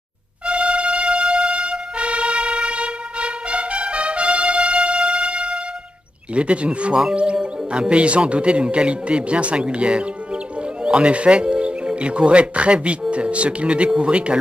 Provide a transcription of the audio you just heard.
Il était une fois un paysan doté d'une qualité bien singulière. En effet, il courait très vite, ce qu'il ne découvrit qu'à